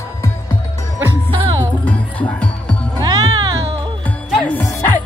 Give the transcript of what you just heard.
Wow! Wow!